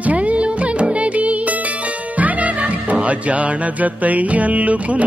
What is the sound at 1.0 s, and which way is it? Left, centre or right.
Music, right.